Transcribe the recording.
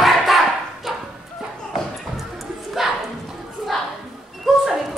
Scusate, scusate, scusami.